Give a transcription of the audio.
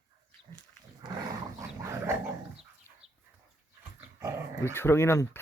우리 초롱이는.